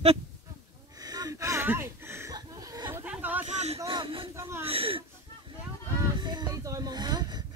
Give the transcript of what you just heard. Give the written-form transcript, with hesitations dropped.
差唔多係，我聽到啊，差唔多5分鐘啊。啊，勝利在望啊！